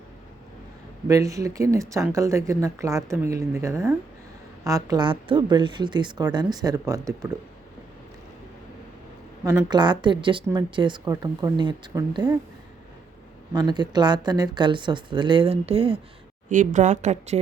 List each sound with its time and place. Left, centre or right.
1.0 s speech: centre
9.4 s speech: centre
13.5 s a woman's voice: centre